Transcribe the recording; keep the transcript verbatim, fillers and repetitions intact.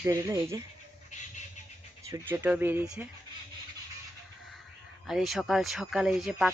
বেরোলো, এই যে সূর্যটাও বেরিয়েছে। আর এই সকাল সকালে এই যে।